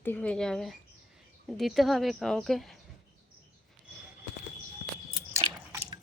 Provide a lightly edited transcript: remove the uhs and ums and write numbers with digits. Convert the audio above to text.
হয়ে যাবে, দিতে হবে কাউকে।